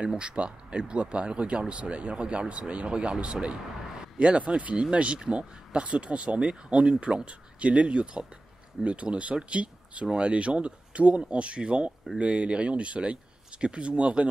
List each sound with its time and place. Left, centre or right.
0.4 s speech: right